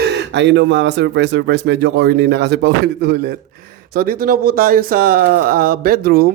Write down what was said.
I know, mga ka-surprise, surprise, medyo corny na kasi paulit-ulit. So dito na po tayo sa bedroom.